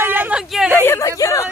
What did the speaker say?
Ya no quiero, ya no quiero.